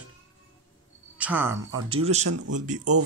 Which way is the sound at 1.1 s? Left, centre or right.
Centre.